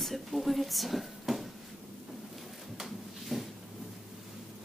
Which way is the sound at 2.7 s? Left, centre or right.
Centre.